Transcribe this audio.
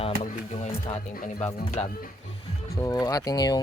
Mag-video ngayon sa ating panibagong vlog. So ating ngayong